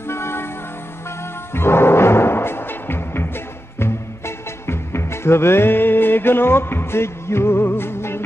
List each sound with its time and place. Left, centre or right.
0.0 s music: left
1.5 s music: left